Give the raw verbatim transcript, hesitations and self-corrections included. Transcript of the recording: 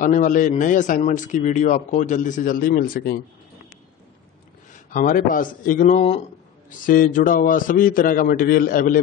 आने वाले नए असाइनमेंट्स की वीडियो आपको जल्दी से जल्दी मिल सकें। हमारे पास इग्नू से जुड़ा हुआ सभी तरह का मटेरियल अवेलेबल।